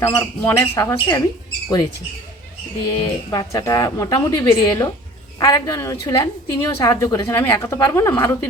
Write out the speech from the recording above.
আমার মনের সাহসে আমি করেছি। দিয়ে বাচ্চাটা মোটামুটি বেরিয়ে এলো। আর একজন ছিলেন, তিনিও সাহায্য করেছেন। আমি একা তো পারবো না, মারুতির।